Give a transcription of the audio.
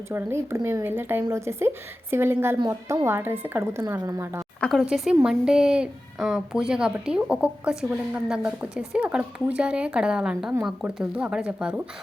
చూడండి, ఇప్పుడు మేము వెళ్ళే టైంలో వచ్చేసి శివలింగాలు మొత్తం వాటర్ వేసి కడుగుతున్నారు అనమాట. అక్కడ వచ్చేసి మండే పూజ కాబట్టి ఒక్కొక్క శివలింగం దగ్గరకు వచ్చేసి అక్కడ పూజారే కడగాలంట. మాకు కూడా తెలియదు, అక్కడే చెప్పారు.